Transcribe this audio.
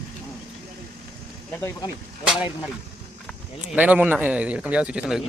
இந்த இன்னொரு மூணு இது எடுக்க முடியாத சுச்சுவேஷன் இருக்கு.